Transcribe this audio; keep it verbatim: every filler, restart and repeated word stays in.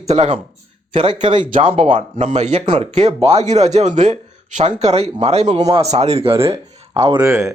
திலகம் திரைக்கதை ஜாம்பவான் நம்ம இயக்குனர் கே பாக்யராஜே வந்து சங்கரை மறைமுகமாக சாடியிருக்காரு. அவர்.